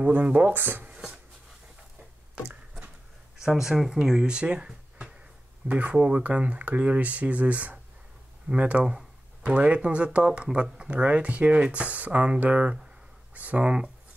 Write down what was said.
Wooden box. Something new, you see? Before we can clearly see this metal plate on the top, but right here it's under some